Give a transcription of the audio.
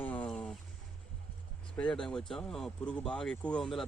Spray చేయడానికి వచ్చాం. పురుగు బాగా ఎక్కువగా ఉంది.